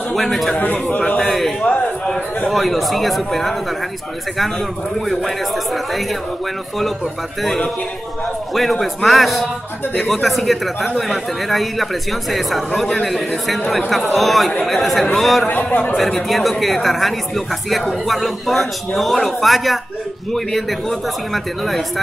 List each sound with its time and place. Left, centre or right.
0.1 s speech: centre
0.6 s speech: left
1.2 s a sound: centre
2.5 s speech: centre
7.4 s speech: centre
15.4 s speech: left
16.0 s speech: centre
21.3 s speech: centre